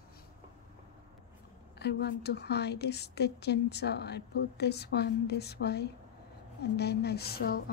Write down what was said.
I want to hide this stitching, so I put this one this way and then I sew.